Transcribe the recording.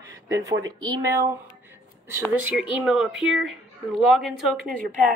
Then for the email, so this is your email up here. The login token is your password.